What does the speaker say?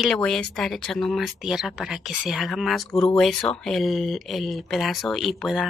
Y le voy a estar echando más tierra para que se haga más grueso el pedazo y pueda.